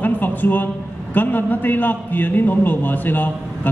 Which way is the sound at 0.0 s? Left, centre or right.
Left.